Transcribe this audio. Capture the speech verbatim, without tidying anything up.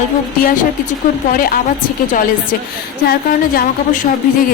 ভোগ দিয়ে আসার কিছুক্ষণ পরে আবার ছেঁকে জল এসছে, যার কারণে জামা কাপড় সব ভিজে গেছে।